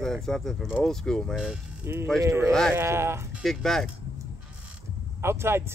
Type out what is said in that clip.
Something from old school, man. It's a place to relax and kick back. Outside.